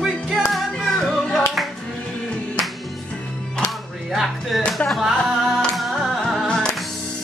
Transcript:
We can build our dreams on reactive minds.